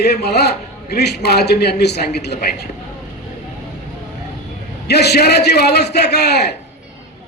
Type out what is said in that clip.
हे मला गिरीश महाजन यांनी सांगितलं पाहिजे. या शहराची अवस्था काय?